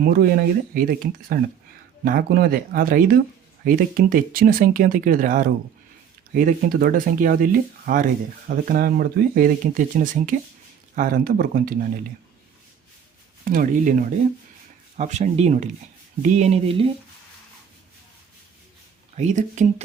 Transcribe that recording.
3 ಏನಾಗಿದೆ? 5ಕ್ಕಿಂತ ಸಣ್ಣದು. 4ನೂ ಅದೇ. ಆದರೆ 5 5ಕ್ಕಿಂತ ಹೆಚ್ಚಿನ ಸಂಖ್ಯೆ ಅಂತ ಕೇಳಿದರೆ 6. 5ಕ್ಕಿಂತ ದೊಡ್ಡ ಸಂಖ್ಯೆ ಯಾವುದು ಇಲ್ಲಿ? 6 ಇದೆ. ಅದಕ್ಕೆ ನಾವೇನು ಮಾಡ್ತೀವಿ? 5ಕ್ಕಿಂತ ಹೆಚ್ಚಿನ ಸಂಖ್ಯೆ 6 ಅಂತ ಬರ್ಕೊತೀನಿ ನಾನಿಲ್ಲಿ. ನೋಡಿ, ಇಲ್ಲಿ ನೋಡಿ, ಆಪ್ಷನ್ ಡಿ ನೋಡಿ. ಇಲ್ಲಿ ಡಿ ಏನಿದೆ ಇಲ್ಲಿ? 5ಕ್ಕಿಂತ.